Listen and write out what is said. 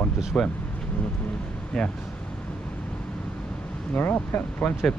Want to swim. Yeah. There are plenty of